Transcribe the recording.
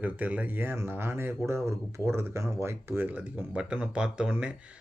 தெரியல. ஏன் நானே கூட அவருக்கு போடுறதுக்கான வாய்ப்புகள் அதிகம். பட்டனை பார்த்த உடனே.